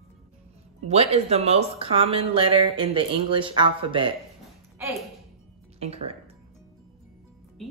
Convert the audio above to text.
What is the most common letter in the English alphabet? A. Incorrect.